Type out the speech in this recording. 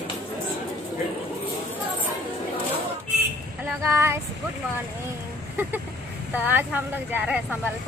Hello guys, good morning. तो आज हम लोग जा रहे हैं संबलपुर।